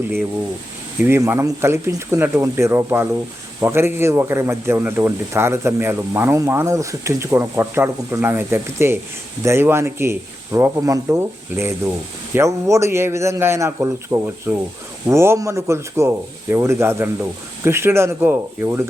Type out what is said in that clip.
లేవు. ఇవి మనం కల్పించుకున్నటువంటి రూపాలు. ఒకరికి ఒకరి మధ్య ఉన్నటువంటి తారతమ్యాలు మనం మానవులు సృష్టించుకొని కొట్లాడుకుంటున్నామే తప్పితే దైవానికి రూపమంటూ లేదు. ఎవడు ఏ విధంగా అయినా కొలుచుకోవచ్చు. ఓం అని కొలుచుకో, ఎవడు కాదండు. కృష్ణుడు అనుకో, ఎవడు.